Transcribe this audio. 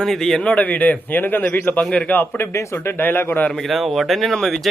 இது என்னோட வீடு, எனக்கு அந்த வீட்டுல பங்கு இருக்கு அப்படி இப்படின்னு சொல்லிட்டு டைலாக் விட ஆரம்பிக்கிறாங்க. உடனே நம்ம விஜய்.